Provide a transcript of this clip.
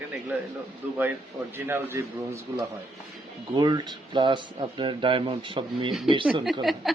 এগুলো হলো দুবাইয়ের অরিজিনাল যে ব্রোঞ্জ গুলো হয়, গোল্ড প্লাস আপনার ডায়মন্ড সব মিশ্রণ করা।